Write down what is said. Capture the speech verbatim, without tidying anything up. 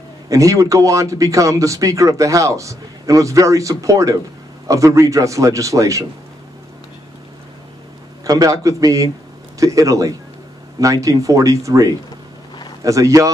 And he would go on to become the Speaker of the House and was very supportive of the redress legislation. Come back with me to Italy, nineteen forty-three. As a young